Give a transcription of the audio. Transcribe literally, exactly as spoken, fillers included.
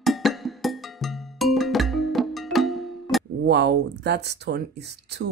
Wow, that stone is too